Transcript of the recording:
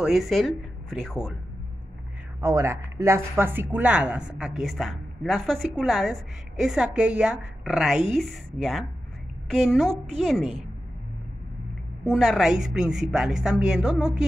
Es el frijol. Ahora, las fasciculadas, aquí está. Las fasciculadas es aquella raíz, ¿ya?, que no tiene una raíz principal. ¿Están viendo? No tiene.